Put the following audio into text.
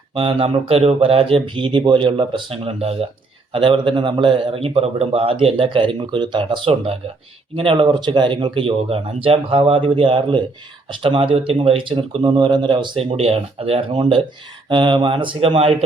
നമുക്കൊരു പരാജയ ഭീതി പോലെയുള്ള പ്രശ്നങ്ങളുണ്ടാകുക. അതേപോലെ തന്നെ നമ്മൾ ഇറങ്ങി പുറപ്പെടുമ്പോൾ ആദ്യം എല്ലാ കാര്യങ്ങൾക്കും ഒരു തടസ്സം ഉണ്ടാകുക. ഇങ്ങനെയുള്ള കുറച്ച് കാര്യങ്ങൾക്ക് യോഗമാണ്. അഞ്ചാം ഭാവാധിപതി ആറിൽ അഷ്ടമാധിപത്യം വഹിച്ചു നിൽക്കുന്നു എന്ന് പറയുന്നൊരവസ്ഥയും കൂടിയാണ്. അത് കാരണം കൊണ്ട് മാനസികമായിട്ട്.